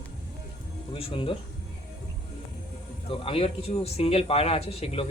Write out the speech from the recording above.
খুবই সুন্দর। তো আমি এবার কিছু সিঙ্গেল পায়রা আছে সেগুলোকে।